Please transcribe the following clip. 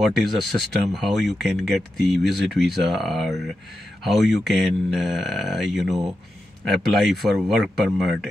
What is the system, how you can get the visit visa, or how you can apply for work permit.